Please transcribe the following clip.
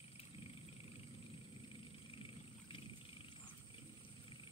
(no speech)